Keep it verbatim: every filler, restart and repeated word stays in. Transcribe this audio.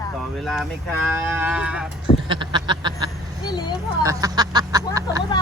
ต่อเวลาไหมครับ พี่ลีพอว่าสมมติว่า